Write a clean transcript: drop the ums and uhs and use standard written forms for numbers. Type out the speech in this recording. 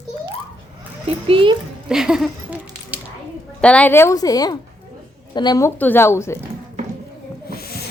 PP, તારે અહીં રહેવું છે? હે, તને મૂકતું જવું છે?